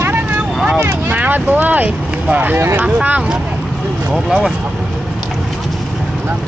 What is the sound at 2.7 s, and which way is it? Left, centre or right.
Speech, right.